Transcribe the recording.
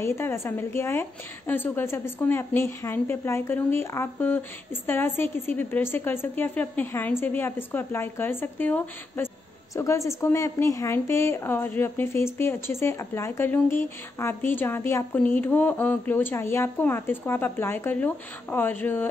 था वैसा मिल गया है। सो गर्ल्स, अब इसको मैं अपने हैंड पे अप्लाई करूँगी। आप इस तरह से किसी भी ब्रश से कर सकते हो या फिर अपने हैंड से भी आप इसको अप्लाई कर सकते हो। बस। सो गर्ल्स, इसको मैं अपने हैंड पे और अपने फेस पे अच्छे से अप्लाई कर लूँगी। आप भी जहाँ भी आपको नीड हो, ग्लो चाहिए आपको, वहाँ पे इसको आप अप्लाई कर लो। और